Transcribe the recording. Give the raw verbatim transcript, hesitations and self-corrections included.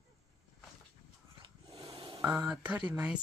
아, 털이 많이.